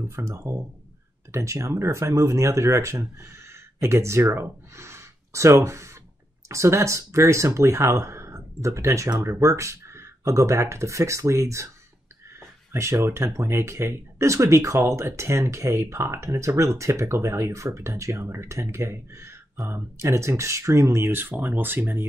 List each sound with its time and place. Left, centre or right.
0.0 s speech: right